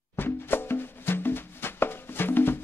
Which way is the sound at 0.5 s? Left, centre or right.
Left.